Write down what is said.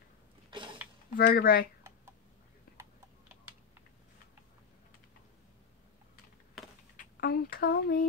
Vertebrae. I'm coming.